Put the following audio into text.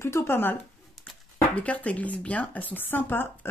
Plutôt pas mal. Les cartes, elles glissent bien, elles sont sympas.